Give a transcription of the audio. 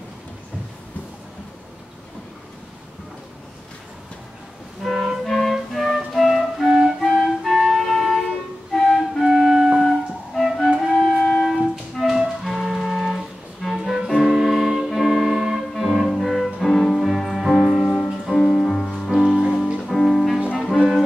(no speech)